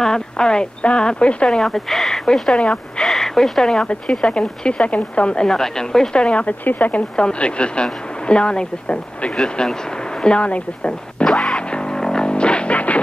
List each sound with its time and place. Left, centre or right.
0.0 s speech: centre
1.6 s speech: centre; by 5.5 s left
5.5 s speech: centre
6.1 s speech: left
6.6 s speech: left
7.2 s speech: left
9.4 s speech: centre
10.2 s speech: left
11.5 s music: centre